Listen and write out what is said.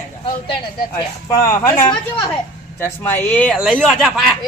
હવ, 3000 થયા. પણ હા ને. ચશ્મા કેવા હે? ચશ્મા એ લઈ લ્યો આજા પા.